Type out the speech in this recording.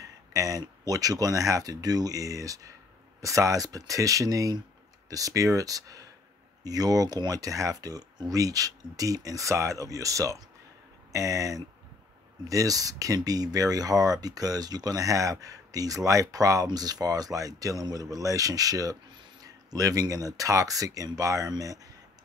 And what you're going to have to do is, besides petitioning the spirits, you're going to have to reach deep inside of yourself. And this can be very hard because you're going to have these life problems as far as like dealing with a relationship, living in a toxic environment.